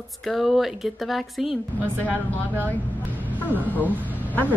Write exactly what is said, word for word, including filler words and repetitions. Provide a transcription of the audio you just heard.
Let's go get the vaccine. Want to say hi to the vlog, Valerie? Hello. I've been